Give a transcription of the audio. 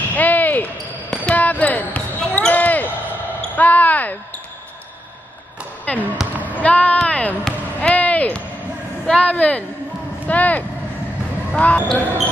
8, 7, 6, 5, 10, 9, 8, 7, 6, 5.